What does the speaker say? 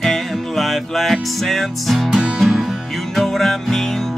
And life lacks sense. You know what I mean?